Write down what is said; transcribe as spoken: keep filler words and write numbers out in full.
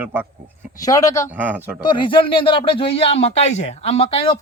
પાક્કું. સો ટકા? હા, સો. તો રિઝલ્ટની અંદર આપણે જોઈએ, આ મકાઈ છે, આ મકાઈનો.